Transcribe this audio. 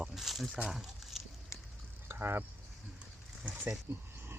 มันซ่า ครับ เสร็จ